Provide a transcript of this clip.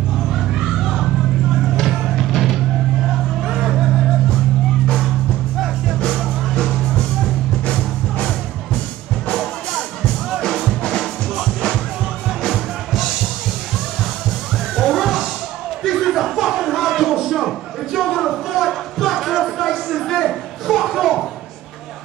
Alright, this is a fucking hardcore show. If you're gonna fight, Black House Nation is there. Fuck off!